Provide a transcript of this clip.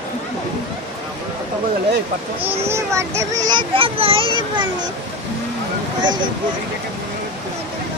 ଇନି ବଡ଼ ପିଲା।